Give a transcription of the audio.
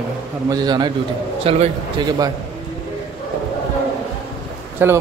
और मुझे जाना है ड्यूटी। चल भाई ठीक है, बाय। चलो।